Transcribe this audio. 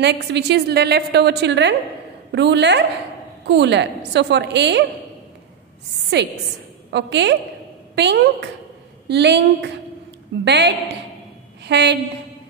Next, which is the leftover children? Ruler, cooler. So for A, 6. Okay. Pink, link, bed, head,